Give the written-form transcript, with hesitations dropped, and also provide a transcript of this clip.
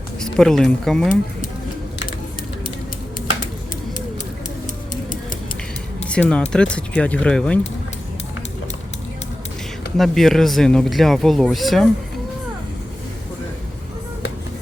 З перлинками. Ціна 35 гривень. Набір резинок для волосся.